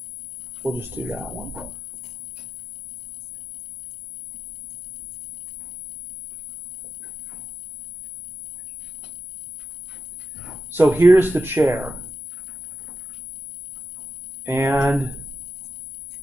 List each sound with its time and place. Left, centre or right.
0.7 s speech: right
1.0 s speech: right
10.7 s speech: right
14.4 s a sound: right